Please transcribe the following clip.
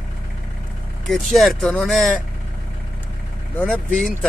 Che certo non è vinta.